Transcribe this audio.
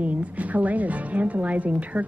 Helena's tantalizing turquoise.